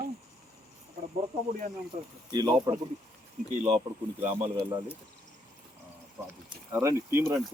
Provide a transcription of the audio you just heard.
అక్కడ బురకబుడి అని ఉంటారు సార్. ఈ లోపల ఇంకా ఈ లోపల కొన్ని గ్రామాలు వెళ్ళాలి. ప్రార్థించాలి. రండి టీం రండి.